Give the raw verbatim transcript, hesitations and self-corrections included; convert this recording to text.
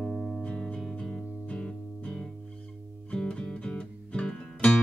(no speech)